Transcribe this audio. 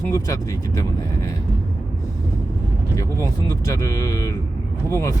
승급자들이 있기 때문에 이게 호봉 승급자를 호봉을.